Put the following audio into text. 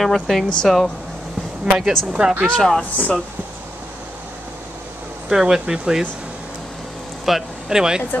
Camera thing, so you might get some crappy shots, so bear with me, please. But anyway,